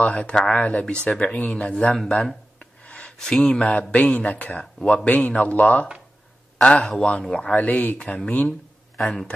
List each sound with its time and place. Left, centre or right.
0.0 s speech: left
2.0 s a sound: centre
3.9 s speech: left
7.6 s speech: left
8.9 s a man's voice: centre